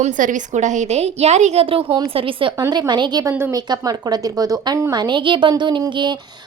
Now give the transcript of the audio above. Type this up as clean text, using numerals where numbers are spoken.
Home service ಕೂಡ ಇದೆ. ಯಾರಿಗಾದರೂ ಹೋಮ್ ಸರ್ವಿಸ್ ಅಂದರೆ ಮನೆಗೆ ಬಂದು ಮೇಕಪ್ ಮಾಡ್ಕೊಡೋದಿರ್ಬೋದು ಆ್ಯಂಡ್ ಮನೆಗೆ ಬಂದು ನಿಮಗೆ.